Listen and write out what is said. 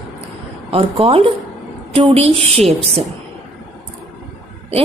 Are called 2D shapes.